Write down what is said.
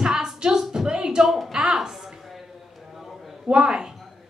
Task. Just play, don't ask. Why?